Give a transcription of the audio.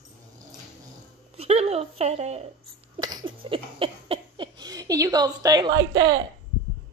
Your little fat ass. You gonna stay like that?